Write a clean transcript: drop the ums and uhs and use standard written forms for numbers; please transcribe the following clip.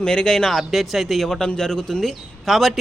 మెరుగైన అప్డేట్స్ అయితే ఇవ్వటం జరుగుతుంది. కాబట్టి.